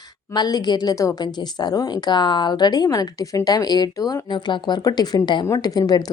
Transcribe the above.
మళ్ళీ గేట్లు అయితే ఓపెన్ చేస్తారు. ఇంకా ఆల్రెడీ మనకి tiffin time 8 to 9 o'clock వరకు tiffin time, tiffin పెడుతూ.